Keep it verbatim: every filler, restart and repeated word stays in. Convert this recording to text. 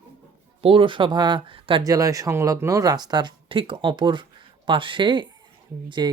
পৌরসভা কার্যালয় সংলগ্ন রাস্তার ঠিক অপর পাশে যে।